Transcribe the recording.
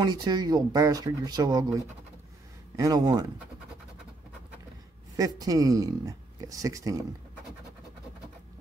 22, you little bastard, you're so ugly. And a 1. 15. Got 16.